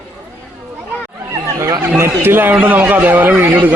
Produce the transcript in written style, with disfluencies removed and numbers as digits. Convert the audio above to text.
നെറ്റിലായതുകൊണ്ട് നമുക്ക് അതേപോലെ വീഡിയോ എടുക്കാം.